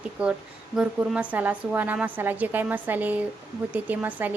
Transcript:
तिखट, घरकुर मसाला, सुहाना मसाला, जे काही मसाले होते ते मसाले.